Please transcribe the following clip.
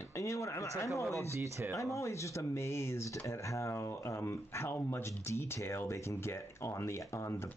And you know what? It's like a little detail. I'm always just amazed at how much detail they can get on the.